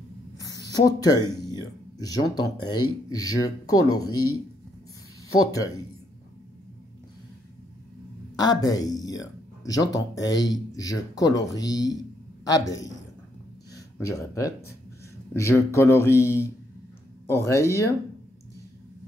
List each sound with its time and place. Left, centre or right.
0.4 s a sound: centre
2.6 s speech: centre
5.3 s speech: centre
8.4 s speech: centre
13.7 s speech: centre